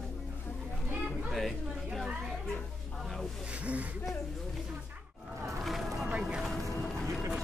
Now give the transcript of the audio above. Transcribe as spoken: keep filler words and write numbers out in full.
Hey. No. Right here.